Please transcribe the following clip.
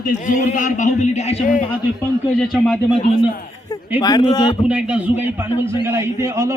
ते जोरदार बाहुबली डॅश आपण पाहतोय पंकज याच्या माध्यमातून. एक गुण मिळतोय पुन्हा एकदा जुगाई पानवल संघाला. इथे ऑल.